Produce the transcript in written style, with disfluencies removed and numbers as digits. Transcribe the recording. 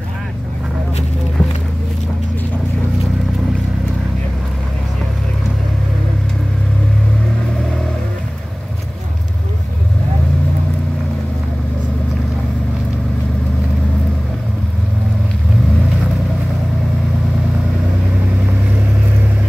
(no speech)